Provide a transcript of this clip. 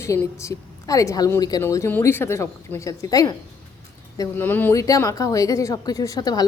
মিশিয়ে নিচ্ছি। আরে ঝালমুড়ি কেন বলছি, মুড়ির সাথে সব কিছু মেশাচ্ছি, তাই না? দেখুন আমার মুড়িটা মাখা হয়ে গেছে সব কিছুর সাথে ভালো।